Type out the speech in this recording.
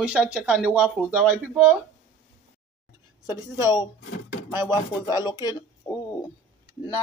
We shall check on the waffles, all right, people? So this is how my waffles are looking. Oh, nice.